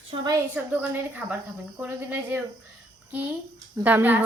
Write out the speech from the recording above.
সবাই এইসব দোকানের খাবার খাবেন, কোনোদিনও যে কি দামি।